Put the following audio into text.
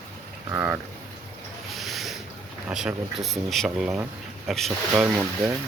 আর আশা করতেছি ইনশাল্লাহ এক সপ্তাহের মধ্যে।